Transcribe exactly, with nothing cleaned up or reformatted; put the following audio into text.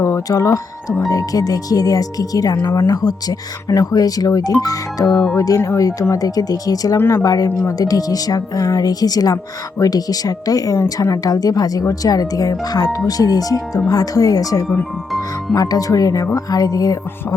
তো চলো তোমাদেরকে দেখিয়ে দিই আজকে কী রান্নাবান্না হচ্ছে, মানে হয়েছিল ওই দিন। তো ওই দিন ওই তোমাদেরকে দেখিয়েছিলাম না, বাড়ির মধ্যে ঢেঁকির শাক রেখেছিলাম, ওই ঢেঁকির শাকটাই ছানার ডাল দিয়ে ভাজি করছি। আর এদিকে ভাত বসিয়ে দিয়েছি, তো ভাত হয়ে গেছে, এখন মাটা ঝরিয়ে নেব। আর এদিকে।